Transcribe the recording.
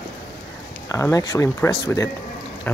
I'm actually impressed with it.